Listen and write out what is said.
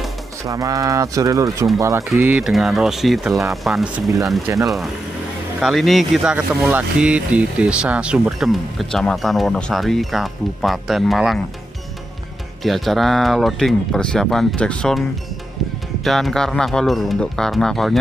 Selamat sore lur, jumpa lagi dengan Rosi 89 Channel. Kali ini kita ketemu lagi di Desa Sumberdem, Kecamatan Wonosari, Kabupaten Malang, di acara loading persiapan cek sound dan karnaval lur. Untuk karnavalnya